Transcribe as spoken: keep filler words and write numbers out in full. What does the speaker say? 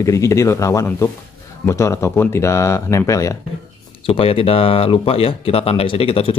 Gerigi, jadi rawan untuk bocor ataupun tidak nempel ya. Supaya tidak lupa ya, kita tandai saja, kita cucuk.